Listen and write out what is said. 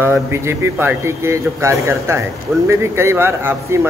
BJP party के जो कार्यकर्ता है उनमें भी कई बार आपसी।